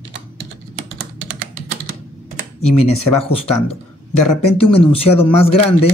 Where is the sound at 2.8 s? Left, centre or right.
Centre.